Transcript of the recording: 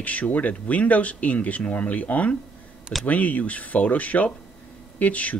Make sure that Windows Ink is normally on, but when you use Photoshop, it should